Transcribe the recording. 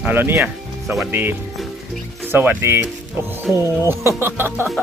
เอาแล้วเนี่ย สวัสดี สวัสดี โอ้โห